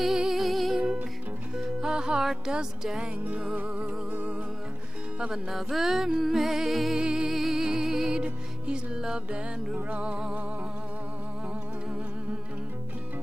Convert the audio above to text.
A heart does dangle of another maid he's loved and wronged.